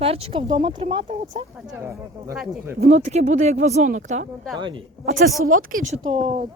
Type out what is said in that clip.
Перчика вдома тримати оце? А чого можна в хаті? Воно таке буде як вазонок, так? Ну, да. Пані. А це солодкий чи то?